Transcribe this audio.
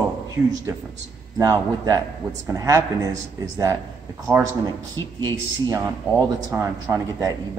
Huge difference. Now with that, what's going to happen is that the car's going to keep the AC on all the time, trying to get that